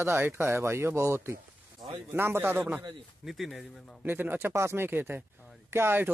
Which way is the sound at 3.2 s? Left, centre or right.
Centre.